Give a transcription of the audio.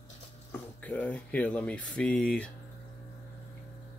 Okay, here, let me feed.